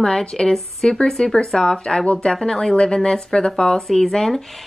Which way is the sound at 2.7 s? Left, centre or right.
Left.